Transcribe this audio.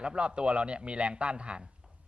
รอบๆตัวเราเนี่ยมีแรงต้านทาน